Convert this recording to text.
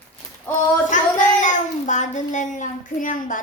저는 샹클레온 마들렌랑 그냥.